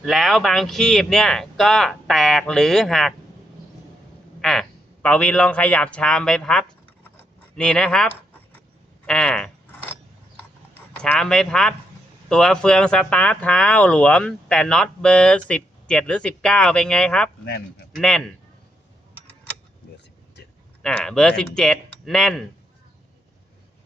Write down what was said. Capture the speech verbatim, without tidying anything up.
แล้วบางคีบเนี่ยก็แตกหรือหัก อ่ะปวินลองขยับชามใบพัด นี่นะครับ อ่า ชามใบพัด ตัวเฟืองสตาร์ทเท้าหลวม แต่น็อตเบอร์สิบเจ็ดหรือสิบเก้าเป็นไงครับ แน่นครับ แน่น เบอร์สิบเจ็ด อ่า เบอร์สิบเจ็ดแน่น